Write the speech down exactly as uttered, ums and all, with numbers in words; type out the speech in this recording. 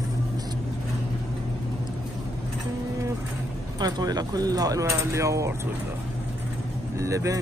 هاي طويلة كلها أنواع الياغورت ولا اللبن.